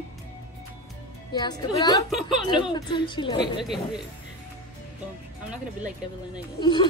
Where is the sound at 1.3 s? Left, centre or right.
Centre.